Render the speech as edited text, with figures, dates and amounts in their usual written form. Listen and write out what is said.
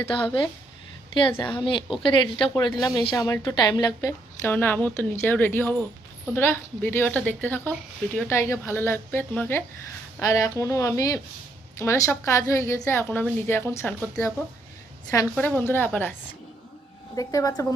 যেতে হবে, ঠিক আছে। আমি ওকে রেডিটা করে দিলাম, এসে আমার একটু টাইম লাগবে, কেননা আমিও তো নিজেও রেডি হব। বন্ধুরা ভিডিওটা দেখতে থাকো, ভিডিওটা আগে ভালো লাগবে তোমাকে। আর এখনও আমি মানে সব কাজ হয়ে গেছে, এখন আমি নিজে এখন স্নান করতে যাবো। স্নান করে বন্ধুরা আবার আসছি। দেখতে পাচ্ছ।